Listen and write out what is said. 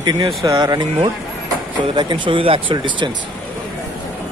Continuous running mode so that I can show you the actual distance.